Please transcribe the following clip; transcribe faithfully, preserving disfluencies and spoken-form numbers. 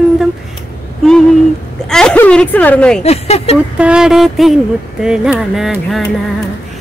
Lyrics മറന്നുപോയി. കൂത്താട് തേൻ മുത്ത് നാനാ നാനാ.